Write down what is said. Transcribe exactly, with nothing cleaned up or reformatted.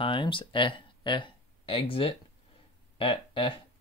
Times, eh, eh, exit, eh, eh.